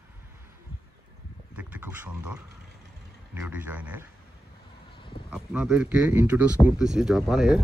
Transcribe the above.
দেখতে খুব সুন্দর, নিউ ডিজাইনের। আপনাদেরকে ইন্ট্রোডিউস করতেছি জাপানের।